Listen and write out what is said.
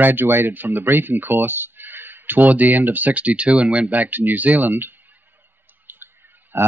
Graduated from the briefing course toward the end of 62 and went back to New Zealand.